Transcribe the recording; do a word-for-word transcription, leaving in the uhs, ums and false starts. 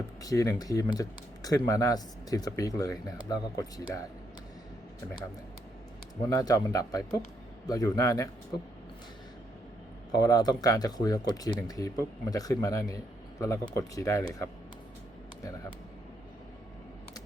คีย์หนึ่งทีมันจะขึ้นมาหน้า TeamSpeak เลยนะครับ แล้วก็กดคีย์ได้ เห็นไหมครับเนี่ย สมมติหน้าจอมันดับไปปุ๊บ เราอยู่หน้าเนี้ยปุ๊บ พอเราต้องการจะคุยเรากดคีย์หนึ่งทีปุ๊บ มันจะขึ้นมาหน้านี้ แล้วเราก็กดคีย์ได้เลยครับ เนี่ยนะครับ